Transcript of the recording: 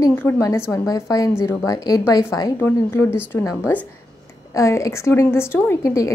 Include minus 1 by 5 and 0 by 8 by 5. Don't include these two numbers. Excluding these two, you can take.